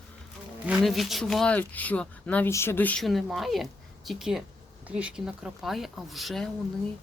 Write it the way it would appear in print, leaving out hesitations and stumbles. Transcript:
Вони відчувають, що навіть ще дощу немає, тільки трішки накрапає, а вже вони.